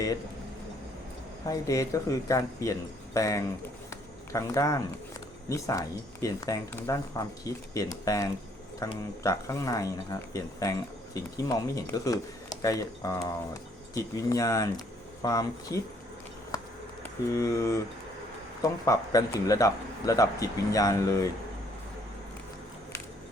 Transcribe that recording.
Death ไพ่ Death ก็คือการเปลี่ยนแปลง ทางด้าน นิสัย เปลี่ยนแปลงทางด้านความคิด เปลี่ยนแปลงทางจากข้างในนะฮะเปลี่ยนแปลงสิ่งที่มองไม่เห็นก็คือกาย จิตวิญญาณ ความคิด คือ ต้องปรับกันถึงระดับจิตวิญญาณเลย